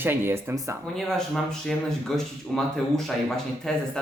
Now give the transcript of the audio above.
Dzisiaj nie jestem sam. Ponieważ mam przyjemność gościć u Mateusza i właśnie te zestawy.